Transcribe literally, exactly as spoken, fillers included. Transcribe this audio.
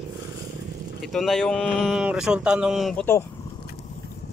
Ito na yung resulta ng buto.